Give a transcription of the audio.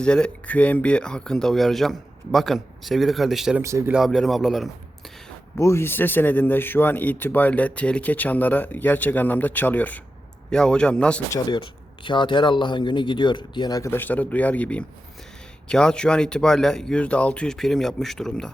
Sizlere QNB hakkında uyaracağım. Bakın sevgili kardeşlerim, sevgili abilerim, ablalarım. Bu hisse senedinde şu an itibariyle tehlike çanları gerçek anlamda çalıyor. Ya hocam nasıl çalıyor? Kağıt her Allah'ın günü gidiyor diyen arkadaşları duyar gibiyim. Kağıt şu an itibariyle %600 prim yapmış durumda.